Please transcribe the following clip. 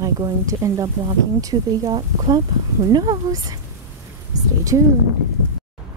Am I going to end up walking to the yacht club? Who knows? Stay tuned.